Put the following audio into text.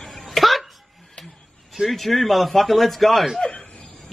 Cut! 2-2, motherfucker, let's go.